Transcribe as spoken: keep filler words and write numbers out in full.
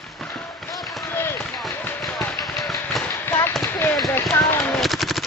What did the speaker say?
Pocket kid, they're calling you.